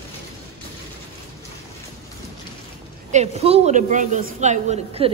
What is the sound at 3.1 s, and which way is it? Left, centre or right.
A woman's voice, centre.